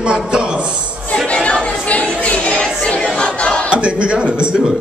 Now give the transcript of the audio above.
My thoughts. I think we got it. Let's do it.